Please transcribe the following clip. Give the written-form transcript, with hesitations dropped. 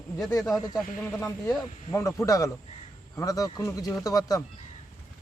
যেতে যেতে হয়তো চাষের জমিতে নামতে গিয়ে বোমটা ফুটা গেল, আমরা তো কোনো কিছু হতে পারতাম।